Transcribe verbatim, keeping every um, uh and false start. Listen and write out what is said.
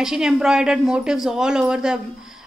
Machine embroidered motifs all over the.